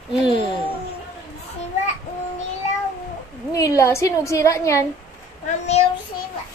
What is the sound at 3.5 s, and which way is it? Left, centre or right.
A woman's voice, centre.